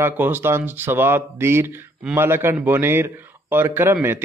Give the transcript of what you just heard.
कोहिस्तान, स्वात, दीर, मालाकंड, बोनेर और करम में।